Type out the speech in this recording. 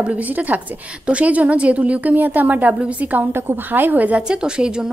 ডাব্লিউবিসিটা থাকছে। তো সেই জন্য যেহেতু লিউকেমিয়াতে আমার ডাব্লিউবিসি কাউন্টটা খুব হাই হয়ে যাচ্ছে, তো সেই জন্য।